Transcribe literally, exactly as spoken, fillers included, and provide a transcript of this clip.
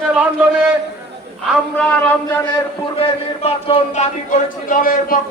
লন্ডনে আমরা রমজানের পূর্বে নির্বাচন দাবি করেছি দলের পক্ষ।